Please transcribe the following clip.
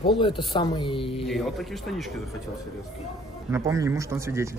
Поло это самый... Не, я вот такие штанишки захотел себе резко. Напомни ему, что он свидетель.